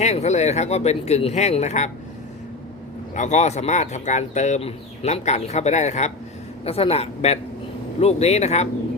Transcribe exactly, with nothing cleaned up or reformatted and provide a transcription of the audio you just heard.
ห้งซะเลยนะครับ ก็เป็นกึ่งแห้งนะครับ เราก็สามารถทำการเติมน้ำกลั่นเข้าไปได้นะครับ ลักษณะแบต ลูกนี้นะครับ